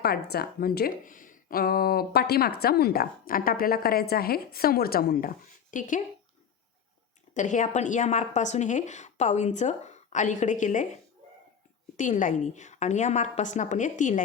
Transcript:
पार्टचा म्हणजे पाठीमागचा मुंडा. आता आपल्याला करायचा आहे समोरचा मुंडा. ठीक आहे, तर हे आपण या मार्कपासून हे 1.25 इंच अलीकडे केलं आहे 3 लाईनी आणि या मार्कपासून आपण या 3 लाईनी.